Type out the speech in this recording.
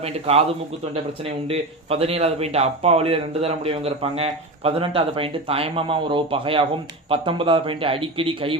Point காது மூக்கு தொண்டை பிரச்சனை உண்டு. 17வது பாயிண்ட் அப்பா வழியில் 2 தரம் முடியவங்க இருப்பாங்க. 18வது பாயிண்ட் தாய்மாமா உறவு பகையாகும். 19வது பாயிண்ட் அடிக்கடி கை.